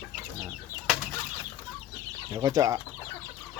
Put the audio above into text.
เดี๋ยวก็จะ